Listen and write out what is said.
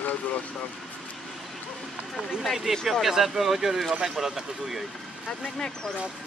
Kezedből aztán. Úgy kitépi a kezedből, hogy örülj, ha megmaradnak az ujjai. Hát meg megharap.